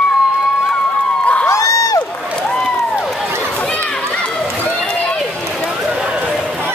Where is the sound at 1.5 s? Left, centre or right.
Left.